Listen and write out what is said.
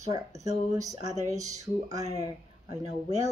For those others who are, well.